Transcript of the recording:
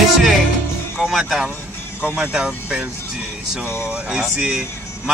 Comment t'appelles-tu? So, ici.